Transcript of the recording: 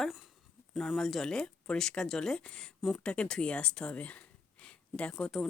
Normal জলে, পরিষ্কার জলে মুখটাকে ধুয়ে আসতে হবে। দেখো তো।